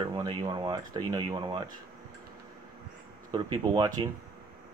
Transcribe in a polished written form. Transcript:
One that you want to watch, that you know you want to watch. Let's go to people watching.